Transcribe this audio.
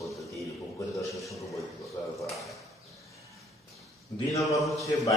পদ্ধতি, এরকম করে দশমিক সংখ্যা পদ্ধতি ব্যবহার করা হয়। 2 নম্বর হচ্ছে।